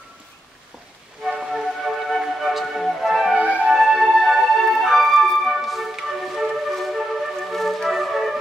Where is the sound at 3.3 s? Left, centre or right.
Right.